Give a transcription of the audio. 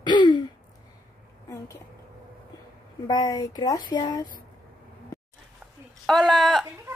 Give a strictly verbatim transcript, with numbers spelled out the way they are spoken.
Okay. Bye, gracias. Hola.